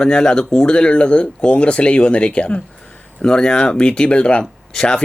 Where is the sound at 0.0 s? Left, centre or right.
Centre.